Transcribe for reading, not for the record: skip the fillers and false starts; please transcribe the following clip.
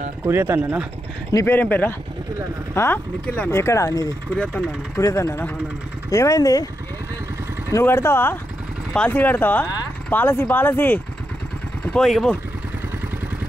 కురియతన్నా. నీ పేరేం పేర్రా? ఎక్కడా నీది? కురియతన్నా. ఏమైంది? నువ్వు కడతావా? పాలసీ కడతావా? పాలసీ పాలసీ పో ఇక పో.